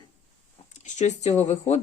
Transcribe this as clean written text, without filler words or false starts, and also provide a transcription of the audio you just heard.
Що з цього виходить?